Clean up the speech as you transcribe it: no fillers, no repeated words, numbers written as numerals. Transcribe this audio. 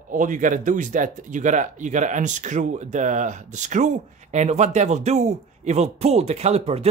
All you gotta do is that you gotta unscrew the screw, and what that will do, it will pull the caliper.